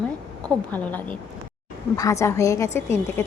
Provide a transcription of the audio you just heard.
খুব ভালো লাগে। ভাজা হয়ে গেছে, 3 থেকে